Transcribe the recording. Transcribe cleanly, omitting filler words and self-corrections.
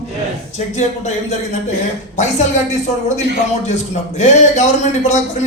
Check చేయకుండా ఏం జరిగిందంటే పైసలు కట్టిస్తాడు కూడా దీన్ని ప్రమోట్ చేసుకున్నప్పుడు ఏ గవర్నమెంట్ ఇప్పటిదాకా.